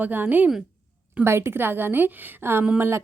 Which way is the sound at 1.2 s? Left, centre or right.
Right.